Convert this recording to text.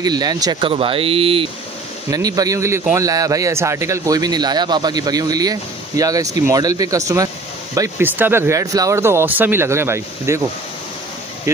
की length check करो भाई। नन्ही परियों के लिए कौन लाया भाई ऐसा आर्टिकल? कोई भी नहीं लाया पापा की परियों के लिए। या अगर इसकी मॉडल पे कस्टमर भाई, पिस्ता पे रेड फ्लावर तो औसम ही लग रहे हैं भाई। देखो।